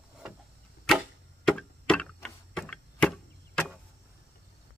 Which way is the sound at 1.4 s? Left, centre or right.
Centre.